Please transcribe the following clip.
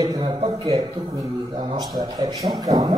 Nel pacchetto quindi la nostra action cam.